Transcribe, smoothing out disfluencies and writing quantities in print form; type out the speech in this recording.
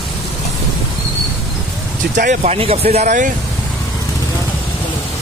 चिचा, ये पानी कब से जा रहा है?